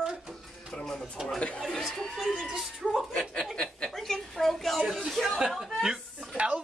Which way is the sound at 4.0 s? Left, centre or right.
Centre.